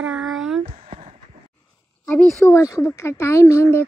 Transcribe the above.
रहा है। अभी सुबह सुबह का टाइम है। देखो।